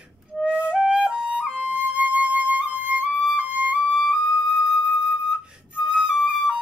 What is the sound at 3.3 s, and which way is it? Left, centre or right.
Music, right.